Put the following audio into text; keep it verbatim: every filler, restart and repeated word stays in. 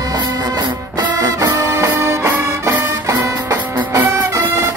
(no speech)